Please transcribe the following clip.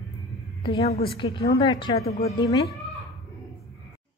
तो यहाँ घुस के क्यों बैठ रहा तू गोदी में?